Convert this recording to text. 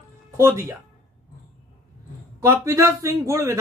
खो दिया। कपिध्वज सिंह गुण।